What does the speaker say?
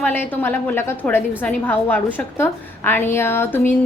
आहे तो मला बोलला का थोड्या दिवसांनी भाव वाढू शकतं आणि तुम्ही.